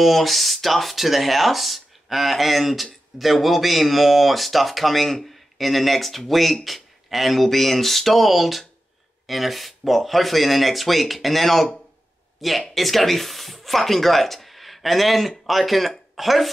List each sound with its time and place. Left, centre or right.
0.0 s speech: centre